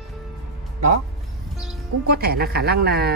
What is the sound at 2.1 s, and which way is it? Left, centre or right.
Speech, right.